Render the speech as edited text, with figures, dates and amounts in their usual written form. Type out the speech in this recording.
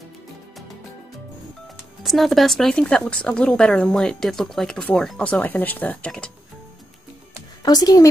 It's not the best, but I think that looks a little better than what it did look like before. Also, I finished the jacket. I was thinking maybe